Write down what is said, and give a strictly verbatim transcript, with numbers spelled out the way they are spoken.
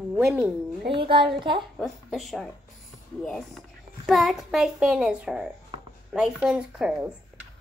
Swimming. Are you guys okay? With the sharks, yes. But my fin is hurt. My fin's curved.